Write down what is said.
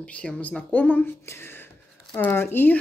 Всем знакомо. И